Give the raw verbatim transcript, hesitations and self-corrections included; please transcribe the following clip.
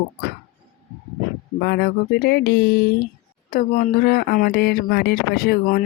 বাঁধাকপি রেডি। তো বন্ধুরা, আমাদের বাড়ির পাশে।